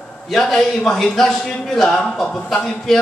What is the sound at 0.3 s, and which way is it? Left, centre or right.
A man's voice, centre.